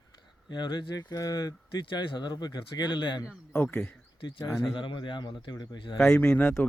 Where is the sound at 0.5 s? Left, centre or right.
Left.